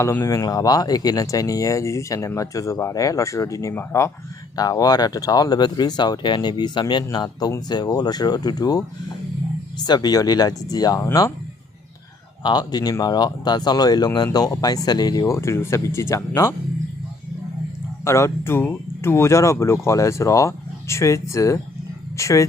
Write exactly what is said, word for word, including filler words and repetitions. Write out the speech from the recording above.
အားလုံးမင်္ဂလာပါ A K လန်ချိုင်းရဲ့ YouTube Channel မှာကြိုဆိုပါရစေ။လော်ရှီတို့ဒီနေ့မှာတော့ဒါဝါရတစ်ထောင် level သုံးစာအုပ်ထဲကနေပြီးစာမျက်နှာသုံးဆယ်ကိုလော်ရှီတို့အတူတူဆက်ပြီးတော့လေ့လာကြည့်ကြည့်အောင်နော်။ဟောဒီနေ့မှာတော့ဒါဆောက်လုပ်ရေးလုပ်ငန်းသုံးအပိုင်းဆက်လေးတွေကိုအတူတူဆက်ပြီးကြည့်ကြမယ်နော်။အဲ့တော့တူတူကိုကြတော့ဘယ်လိုခေါ်လဲဆိုတော့ ချွေး子ချွေး။